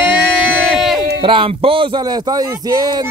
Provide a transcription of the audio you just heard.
Tramposa le está diciendo.